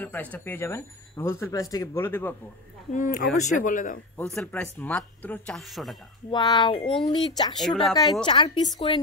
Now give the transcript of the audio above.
প্রাইসটা পেয়ে যাবেন। হোলসেল প্রাইসটাকে বলে দেবো আপু? অবশ্যই বলে দাও। হোলসেল প্রাইস মাত্র 400 টাকা। ওয়াও, অনলি 400 টাকায় 4 পিস করে।